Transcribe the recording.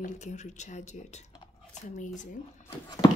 You can recharge it. It's amazing.